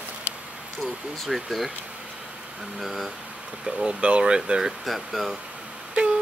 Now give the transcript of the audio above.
Locals right there. And click that little bell right there. Click that bell. Ding!